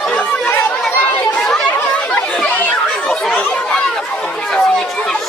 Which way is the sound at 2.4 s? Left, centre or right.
Left.